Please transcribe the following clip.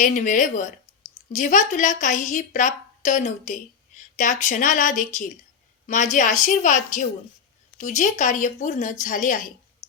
ऐन वेळेवर जेव्हा तुला काहीही प्राप्त नव्हते, त्या क्षणाला देखील माझे आशीर्वाद घेऊन तुझे कार्य पूर्ण झाले आहे.